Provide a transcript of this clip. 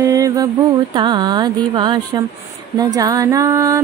सर्वभूतादिवासं न जानामि।